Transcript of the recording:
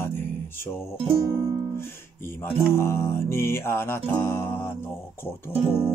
でしょう。いまだにあなたのことを。